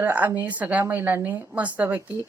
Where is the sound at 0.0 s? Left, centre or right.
Right.